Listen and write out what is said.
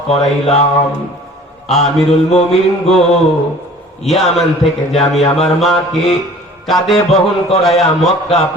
করাইলাম। আমিরুল মুমিনিন গো, ইয়ামান থেকে যে আমি আমার মাকে কাঁধে বহন করাইয়া মক্কা।